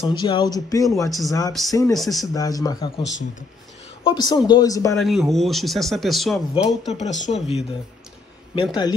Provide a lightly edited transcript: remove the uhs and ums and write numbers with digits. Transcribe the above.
De áudio pelo WhatsApp, sem necessidade de marcar consulta. Opção 2, o baralhinho roxo, se essa pessoa volta para sua vida. Mentalize.